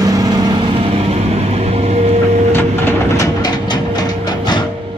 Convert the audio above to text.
(no speech)